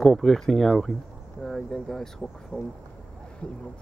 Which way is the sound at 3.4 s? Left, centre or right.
Centre.